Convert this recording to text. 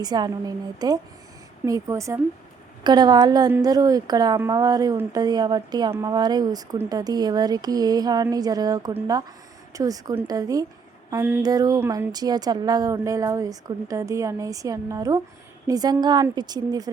తీశాను నేనైతే మీకోసం. ఇక్కడ వాళ్ళందరూ ఇక్కడ అమ్మవారి ఉంటుంది కాబట్టి అమ్మవారే చూసుకుంటుంది, ఎవరికి ఏ హాని జరగకుండా చూసుకుంటుంది, అందరూ మంచిగా చల్లగా ఉండేలా చూసుకుంటుంది అనేసి అన్నారు. నిజంగా అనిపించింది.